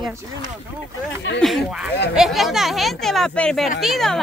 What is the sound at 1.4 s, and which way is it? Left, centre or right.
Speech, centre.